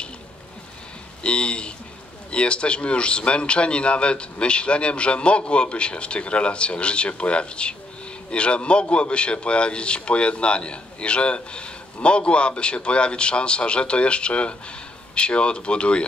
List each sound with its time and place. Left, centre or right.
1.2 s a man's voice: left